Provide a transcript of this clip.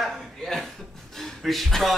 Yeah. We should probably.